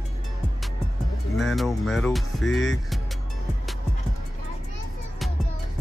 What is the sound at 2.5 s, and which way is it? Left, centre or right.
Speech, left.